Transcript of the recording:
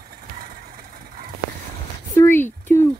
3, 2,